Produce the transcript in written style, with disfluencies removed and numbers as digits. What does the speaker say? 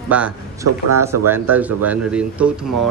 បាទឈប់ប្រើ7ទៅ7រៀងទូចថ្ម។